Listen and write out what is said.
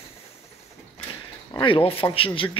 All right, all functions are